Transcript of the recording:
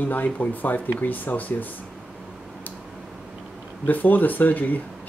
9.5 degrees Celsius. Before the surgery,